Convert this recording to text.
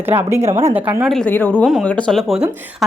இருக்கிறேன் அப்படிங்கிற மாதிரி அந்த கண்ணாடியில் தெரிகிற உருவம் உங்ககிட்ட சொல்ல போதும்.